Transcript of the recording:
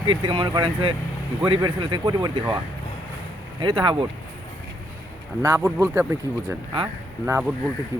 ফকির থেকে মনে করেন যে গরিবের ছেলে থেকে কোটিপতি হওয়া, এটাই তো হাবট। আর না ভোট বলতে আপনি কি বুঝেন? হ্যাঁ, না ভোট বলতে কি?